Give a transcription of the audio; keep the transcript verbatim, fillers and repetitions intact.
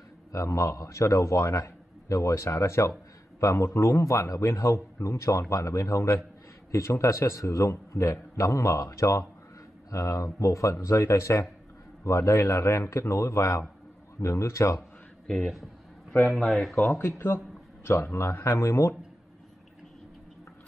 uh, mở cho đầu vòi này, đầu vòi xả ra chậu, và một lúm vặn ở bên hông, lúm tròn vặn ở bên hông đây thì chúng ta sẽ sử dụng để đóng mở cho uh, bộ phận dây tay sen. Và đây là ren kết nối vào đường nước chờ. Thì ren này có kích thước chuẩn là hai mươi mốt.